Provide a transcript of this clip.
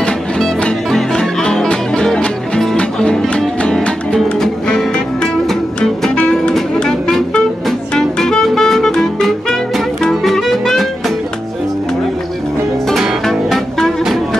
(no speech)